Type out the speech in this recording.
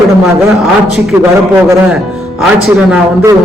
வருடமாக ஆட்சிக்கு வரப்போகிறேன், ஆட்சியில நான் வந்து